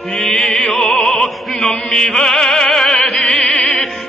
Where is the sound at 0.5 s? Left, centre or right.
Centre.